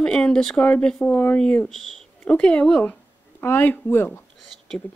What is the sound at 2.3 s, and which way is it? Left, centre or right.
Speech, centre.